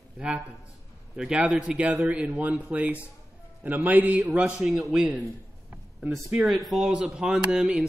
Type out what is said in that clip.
It happens. They're gathered together in one place, and a mighty rushing wind, and the Spirit falls upon them in